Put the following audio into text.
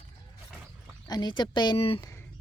อันนี้จะเป็น